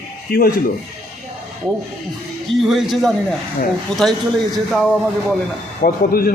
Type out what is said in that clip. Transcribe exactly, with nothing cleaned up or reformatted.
কি হয়েছিল? ও কি হয়েছে জানি না, ও কোথায় চলে গেছে তাও আমাকে বলে না। কত কতদিন?